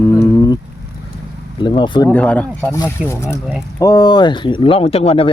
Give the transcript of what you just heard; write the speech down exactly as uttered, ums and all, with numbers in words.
ม เลยมาฟื้นดีกว่าเนาะ ฝันมาคิวแม่นเลย โอ้ยลองจังหวัดเนี่ย.